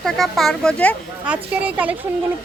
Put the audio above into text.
টাকা পার গজে আজকের এই কালেকশনগুলো।